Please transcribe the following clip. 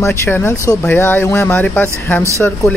My channel. सो भैया आए हुए हैं हमारे पास हैमस्टर को।